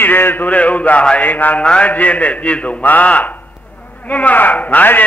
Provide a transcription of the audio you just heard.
တယ်ဆိုတဲ့ဥစ္စာဟာ အင်္ဂါ၅ချက်နဲ့ပြည့်စုံမှာ မှန်ပါ။ ၅ချက်။